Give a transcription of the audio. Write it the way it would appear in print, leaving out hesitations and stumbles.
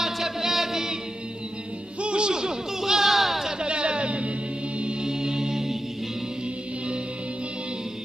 بلادي، في وجه الطغاة بلادي.